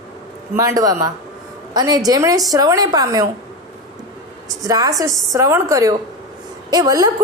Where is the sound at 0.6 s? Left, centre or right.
Centre.